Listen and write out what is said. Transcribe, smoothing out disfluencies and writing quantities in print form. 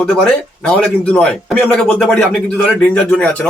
হতে পারে, না হলে কিন্তু নয়। আমি আপনাকে বলতে পারি আপনি কিন্তু তাহলে ডেঞ্জার জোনে আছেন।